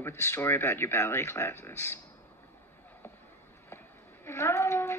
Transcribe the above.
With the story about your ballet classes. Hello?